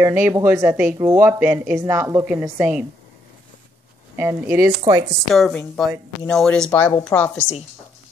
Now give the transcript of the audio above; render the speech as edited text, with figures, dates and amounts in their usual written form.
Neighborhoods that they grew up in is not looking the same. And it is quite disturbing, but you know it is Bible prophecy.